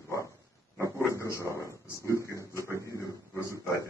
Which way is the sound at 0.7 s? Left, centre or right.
Right.